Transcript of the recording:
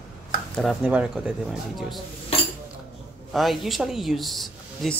that I've never recorded in my videos. I usually use this.